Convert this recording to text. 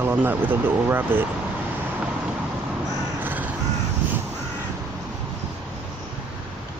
On that with a little rabbit.